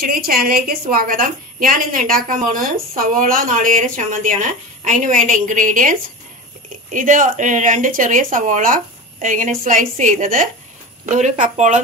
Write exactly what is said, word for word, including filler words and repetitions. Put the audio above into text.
ചാനലിലേക്ക് സ്വാഗതം. ഞാൻ ഇന്ന് ഉണ്ടാക്കാൻ പോകുന്നത് സവോള നാളികേര ചമ്മന്തിയാണ്. അതിന് വേണ്ട ഇൻഗ്രീഡിയൻസ്: ഇത് രണ്ട് ചെറിയ സവോള ഇങ്ങനെ സ്ലൈസ് ചെയ്തത്, ഇതൊരു കപ്പോളം.